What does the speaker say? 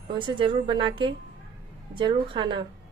तो इसे ज़रूर बना के ज़रूर खाना।